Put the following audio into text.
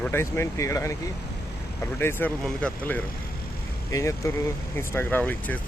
Advertisement తీయడానికి అడ్వర్టైజర్లు ముందుకు వత్తలేరు. ఏం చేస్తారు? ఇన్స్టాగ్రామ్లో ఇచ్చేస్తారు.